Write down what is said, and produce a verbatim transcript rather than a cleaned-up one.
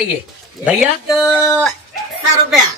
ये भैया तो सौ रुपया।